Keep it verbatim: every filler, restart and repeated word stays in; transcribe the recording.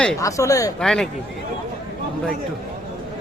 আসলে। তাই নাকি? আমরা একটু।